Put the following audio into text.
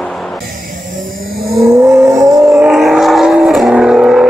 (no speech)